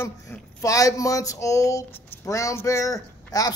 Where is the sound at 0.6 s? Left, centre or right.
Left.